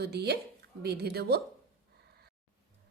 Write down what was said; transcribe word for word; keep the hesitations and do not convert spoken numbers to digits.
দিয়ে বেঁধে দেবো।